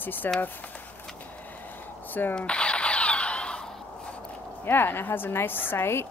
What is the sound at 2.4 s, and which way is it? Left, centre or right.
Drill, centre.